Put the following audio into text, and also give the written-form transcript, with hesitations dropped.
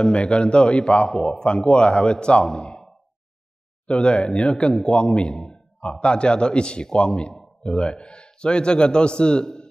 每个人都有一把火，反过来还会照你，对不对？你会更光明啊！大家都一起光明，对不对？所以这个都是。